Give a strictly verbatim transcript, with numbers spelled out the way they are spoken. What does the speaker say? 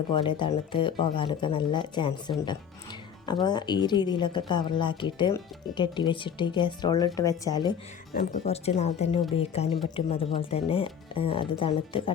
അതുപോലെ തണുത്ത് പോകാനൊക്കെ നല്ല ചാൻസ് ഉണ്ട്. അപ്പോൾ ഈ രീതിയിലൊക്കെ കവറിലാക്കിയിട്ട് കെട്ടി വെച്ചിട്ട് ഈ കാസറോളിലിട്ട് വെച്ചാൽ നമുക്ക് കുറച്ച് നാൾ തന്നെ ഉപയോഗിക്കാനും പറ്റും. അതുപോലെ തന്നെ അത് തണുത്ത്.